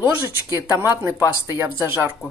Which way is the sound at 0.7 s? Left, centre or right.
Centre.